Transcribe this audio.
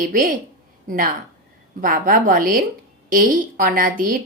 দেবে না। বাবা বলেন, এই অনাদি।